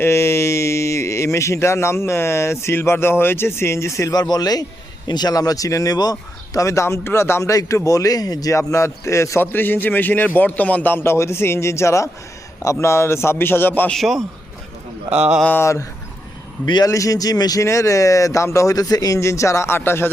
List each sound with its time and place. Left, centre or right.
0.0 s speech: left
4.1 s speech: left
9.4 s a man's voice: left
13.9 s a man's voice: centre
15.1 s a sound: centre
15.6 s speech: left
17.6 s speech: left